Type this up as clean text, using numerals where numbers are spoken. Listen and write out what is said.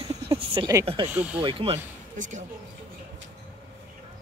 Silly. Good boy, come on, let's go.